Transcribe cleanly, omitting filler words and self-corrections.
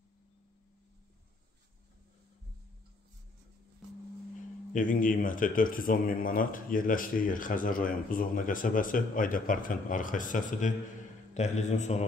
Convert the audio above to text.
Evin qiyməti 410 min manat. Yerləşdiyi yer Xəzər rayon Buzovna qəsəbəsi, Ayda Parkın arxa hissəsidir. Dəhlizin sonu.